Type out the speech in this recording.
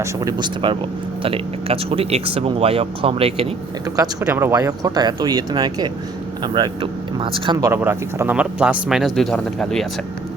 আশা করি বুঝতে পারবো। তাহলে এক কাজ করি, এক্স এবং ওয়াই অক্ষ আমরা এঁকে নিই। একটু কাজ করি, আমরা ওয়াই অক্ষটা এত ইয়েতে না এঁকে আমরা একটু মাঝখান বরাবর আঁকি, কারণ আমার প্লাস মাইনাস দুই ধরনের ভ্যালুই আছে।